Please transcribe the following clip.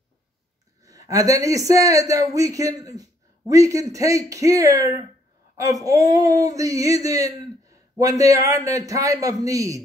And then he said that we can take care of all the Yidden when they are in a time of need.